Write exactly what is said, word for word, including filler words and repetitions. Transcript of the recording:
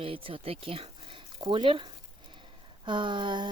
Отакий колір.